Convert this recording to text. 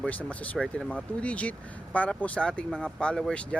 Na masuswerte ng mga 2-digit para po sa ating mga followers dyan.